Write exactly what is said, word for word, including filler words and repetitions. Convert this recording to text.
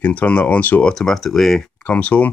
You can turn that on so it automatically comes home.